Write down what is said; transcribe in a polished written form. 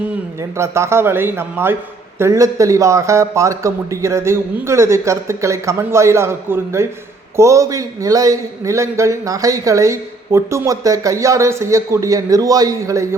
என்ற தகவலை நம்மால் தெள்ளத் தெளிவாக பார்க்க முடிகிறது. உங்களது கருத்துக்களை கமெண்ட் வாயிலாக கூறுங்கள். கோவில் நிலங்கள் நகைகளை ஒட்டுமொத்த கையாடல் செய்யக்கூடிய நிர்வாகிகளையும்.